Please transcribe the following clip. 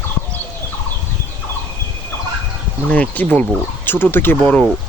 মানে কি বলবো, ছোট থেকে বড়।